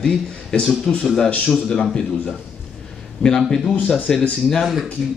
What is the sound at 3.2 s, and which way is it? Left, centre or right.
Speech, centre.